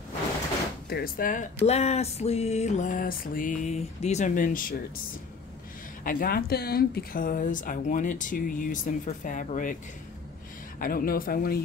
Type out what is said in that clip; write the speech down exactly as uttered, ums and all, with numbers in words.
There's that. Lastly, lastly, these are men's shirts. I got them because I wanted to use them for fabric. I don't know if I want to